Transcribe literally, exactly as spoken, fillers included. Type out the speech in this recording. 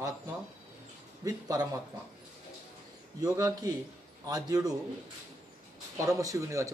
ఆత్మ విత్ పరమాత్మ. యోగాకి ఆద్యుడు పరమశివునిగా.